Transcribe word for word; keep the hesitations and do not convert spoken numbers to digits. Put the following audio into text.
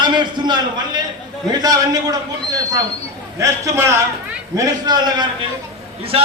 హామీ ఇస్తున్నాను. మళ్ళీ మిగతావన్నీ కూడా పూర్తి చేస్తాం. నెక్స్ట్ మన మినిస్టర్ అన్న గారికి ఈసారి.